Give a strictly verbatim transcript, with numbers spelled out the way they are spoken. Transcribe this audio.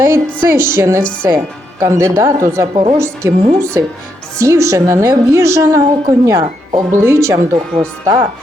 Та й це ще не все. Кандидат у запорожські муси, сівши на необ'їждженого коня обличчям до хвоста.